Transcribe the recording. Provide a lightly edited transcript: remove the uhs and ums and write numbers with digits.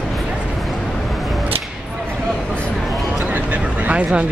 Eyes on.